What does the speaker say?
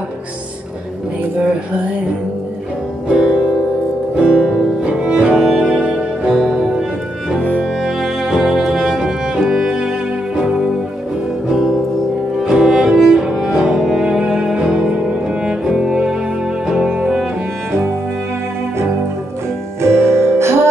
Neighborhood.